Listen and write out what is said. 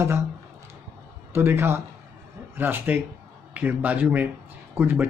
था तो देखा रास्ते के बाजू में कुछ।